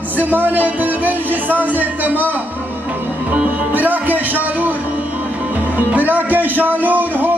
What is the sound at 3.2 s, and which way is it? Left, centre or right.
Music, right.